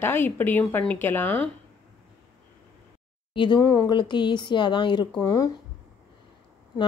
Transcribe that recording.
இப்படியும் பண்ணிக்கலாம். இதுவும் உங்களுக்கு ஈஸியாக தான் இருக்கும்.